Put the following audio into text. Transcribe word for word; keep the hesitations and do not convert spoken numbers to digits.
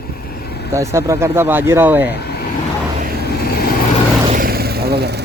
तर अशा प्रकारचा बाजीराव आहे. हा बघा.